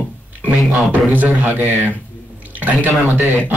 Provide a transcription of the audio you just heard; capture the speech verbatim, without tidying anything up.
Main producer ಹಾಗೆ Kanika ma'am ಮತ್ತೆ.